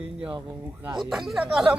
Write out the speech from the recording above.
Hindi niyo ako kung kaya. Putang ina, kala.